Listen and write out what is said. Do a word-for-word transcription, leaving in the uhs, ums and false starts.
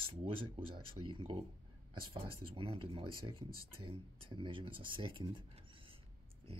Slow as it goes actually. You can go as fast as one hundred milliseconds, ten, ten measurements a second.